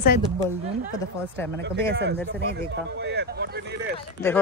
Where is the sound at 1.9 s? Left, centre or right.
Right.